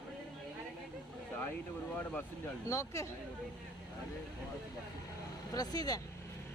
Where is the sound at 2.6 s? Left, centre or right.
Left.